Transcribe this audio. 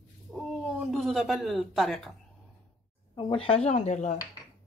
وندوزو دابا للطريقة. أول حاجة غندير.